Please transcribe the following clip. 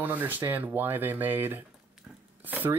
Don't understand why they made three.